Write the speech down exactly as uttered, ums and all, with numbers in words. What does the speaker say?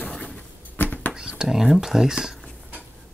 Staying in place.